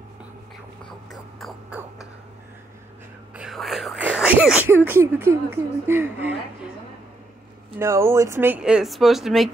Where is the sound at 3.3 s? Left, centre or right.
Centre.